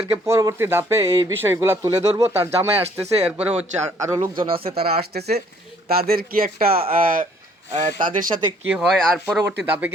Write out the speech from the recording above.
পরবর্তী ধাপে এই বিষয়গুলো তুলে ধরবো। তার জামাই আসতেছে, এরপরে হচ্ছে আরো লোকজন আছে, তারা আসতেছে, তাদের কি একটা তাদের সাথে কি হয় আর পরবর্তী ধাপে।